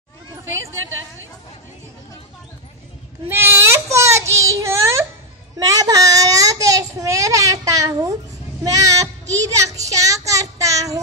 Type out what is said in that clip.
Face that way. मैं फौजी हूँ, मैं भारत देश में रहता हूँ, मैं आपकी रक्षा करता हूँ।